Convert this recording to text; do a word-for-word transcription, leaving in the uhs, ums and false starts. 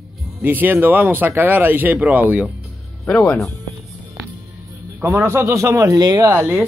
Diciendo vamos a cagar a D J Pro Audio. Pero bueno, como nosotros somos legales,